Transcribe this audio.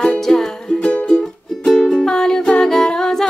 Olho vagarosa.